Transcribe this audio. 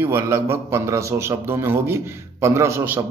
वह लगभग 1500 शब्दों में होगी। 1500 शब्दों।